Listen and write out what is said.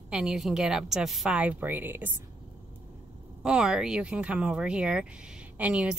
And you can get up to 5 Bradies. Or you can come over here and use